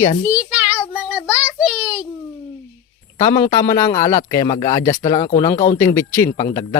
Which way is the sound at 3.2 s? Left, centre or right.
Centre.